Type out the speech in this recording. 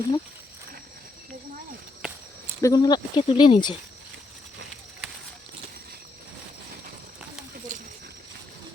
বেগুনগুলো কে তুলে নিয়েছে?